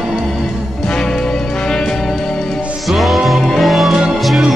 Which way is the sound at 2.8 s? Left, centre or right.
Centre.